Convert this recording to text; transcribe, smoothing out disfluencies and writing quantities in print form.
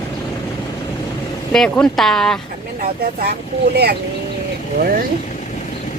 เลขคุณตา คันแม่นเอาแต่สามคู่แรกนี่ โอ้ย